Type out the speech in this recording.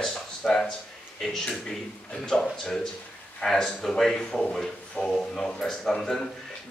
That it should be adopted as the way forward for North West London.